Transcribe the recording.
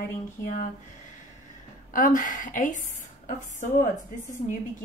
Here. Ace of Swords. This is new beginning.